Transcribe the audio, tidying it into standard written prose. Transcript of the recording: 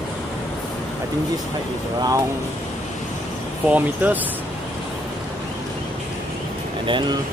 I think this height is around 4 meters. And then